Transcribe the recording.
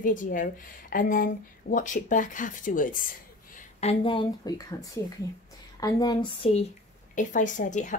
Video and then watch it back afterwards, and then, well, you can't see it, can you? And then see if I said it.